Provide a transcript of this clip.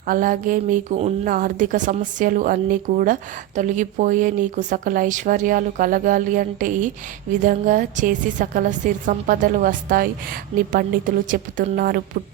అలాగే మీకు ఉన్న ఆర్థిక సమస్యలు అన్నీ కూడా తొలగిపోయే నీకు సకల ఐశ్వర్యాలు కలగాలి అంటే ఈ విధంగా చేసి సకల సిరి సంపదలు వస్తాయి అని పండితులు చెబుతున్నారు.